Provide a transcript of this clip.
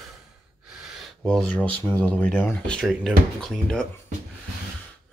Walls are all smooth all the way down, straightened out and cleaned up.